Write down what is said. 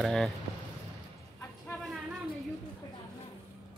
रहे हैं। अच्छा बनाना, मैं यूट्यूब पे डालना।